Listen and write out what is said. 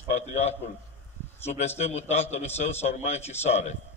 Patriarhul, sub blestemul tatălui său sau Maicii sale.